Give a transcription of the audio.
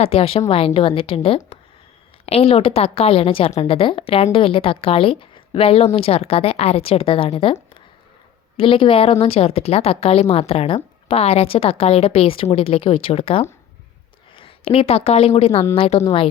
അത്യാവശ്യം വഴണ്ട് വന്നിട്ടുണ്ട്. ഇതിലോട്ട് തക്കാളിയാണ് ചേർക്കേണ്ടത്. 2 വലിയ തക്കാളി വെള്ളമൊന്നും ചേർക്കാതെ അരച്ചെടുത്തതാണിത്. ഇതിലേക്ക് വേറെ ഒന്നും ചേർത്തിട്ടില്ല, തക്കാളി മാത്രമാണ്. അപ്പോൾ അരച്ച തക്കാളിയുടെ പേസ്റ്റും കൂടി ഇതിലേക്ക് ഒഴിച്ചു കൊടുക്കാം. ഇനി ഈ തക്കാളിയും കൂടി നന്നായിട്ടൊന്ന്